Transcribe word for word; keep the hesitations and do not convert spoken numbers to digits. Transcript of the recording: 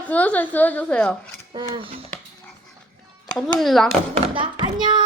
그릇을 들어주세요. 아, 없습니다. 감사합니다. 안녕.